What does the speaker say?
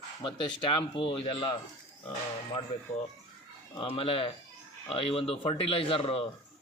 ಮತ್ತು ಸ್ಟ್ಯಾಂಪು ಇದೆಲ್ಲ ಮಾಡಬೇಕು. ಆಮೇಲೆ ಈ ಒಂದು ಫರ್ಟಿಲೈಸರು.